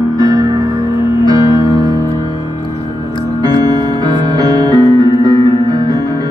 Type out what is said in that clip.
(no speech)